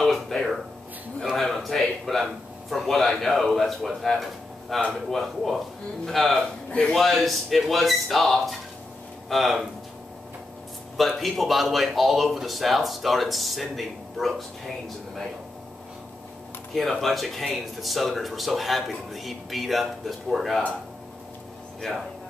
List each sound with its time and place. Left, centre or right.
0.0 s a sound: centre
1.3 s a man's voice: centre
11.0 s speech: centre
17.0 s speech: centre
21.8 s speech: centre